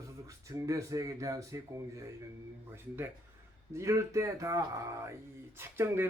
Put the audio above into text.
증대세액에 대한 세액공제 이런 것인데, 이럴 때 다 이 책정되는.